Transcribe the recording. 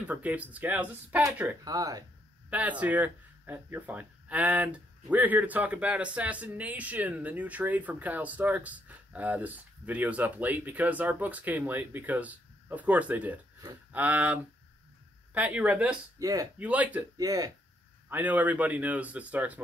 From Capes and Scowls, this is Patrick. Hi. Pat's here. You're fine. And we're here to talk about Assassination, the new trade from Kyle Starks. This video's up late because our books came late because, of course, they did. Pat, you read this? Yeah. You liked it? Yeah. I know everybody knows that Starks